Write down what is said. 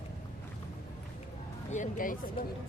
Ayan guys.